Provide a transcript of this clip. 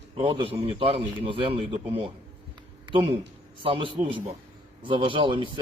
Продаж гуманітарної іноземної допомоги. Тому саме служба заважала місцевим.